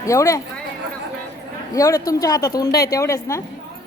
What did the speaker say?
एवढ्या एवढ्या तुमच्या हातात उंडा आहे तेवढ्याच ना?